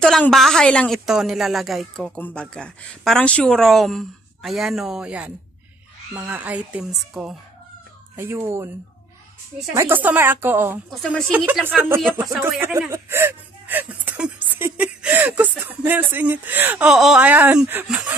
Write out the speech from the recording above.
Ito lang, bahay lang ito nilalagay ko, kumbaga. Parang showroom. Ayan o, oh, yan. Mga items ko. Ayun. May customer ako, oh. Customer singit lang kamo ya, pasaway akin na. Customer singit. Customer singit. Oo, ayan.